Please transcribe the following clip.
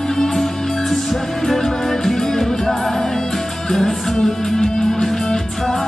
ที่ฉันเดินมาเดียวดายแต่สุดท้าย